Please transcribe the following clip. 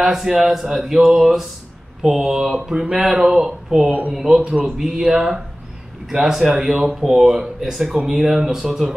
Gracias a Dios por primero por un otro día. Gracias a Dios por esa comida. Nosotros.